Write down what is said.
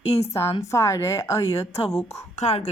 İnsan, fare, ayı, tavuk, karga.